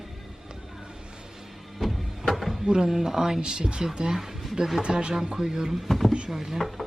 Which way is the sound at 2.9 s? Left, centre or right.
Centre.